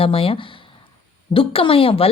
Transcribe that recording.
ದುಃಖಮಯವಲ್ಲ.